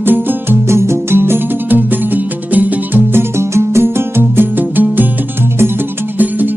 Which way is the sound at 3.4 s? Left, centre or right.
Right.